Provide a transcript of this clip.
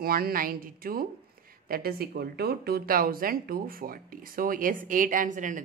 192, that is equal to 2240. So S8 answer.